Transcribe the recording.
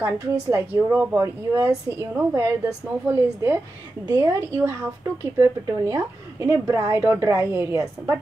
Countries like Europe or US, you know, where the snowfall is there, there you have to keep your petunia in a bright or dry areas. But